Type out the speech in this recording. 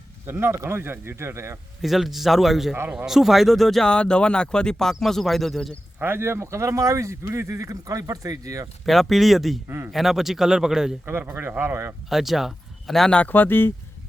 જન્નાટ ઘણો જીતે છે એમ. રિઝલ્ટ સારું આવ્યું છે? સારું, સારું. શું ફાયદો થયો છે આ દવા નાખવાથી? પાકમાં શું ફાયદો થયો છે? હા, જે એમ કલરમાં આવી છે, પીળી થઈ હતી, કાળી ભટ થઈ ગઈ એમ. પહેલાં પીળી હતી, એના પછી કલર પકડ્યો છે. કલર પકડ્યો સારો એમ. અચ્છા, અને આ નાખવાથી?